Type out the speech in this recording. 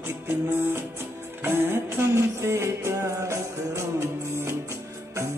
इतना मैं तुमसे प्यार करूं।